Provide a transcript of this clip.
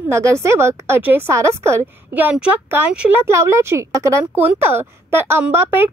नगरसेवक अजय सारसकर यांच्या कानशिलात लावल्याची. प्रकरण कोणतं तर अंबापेठ.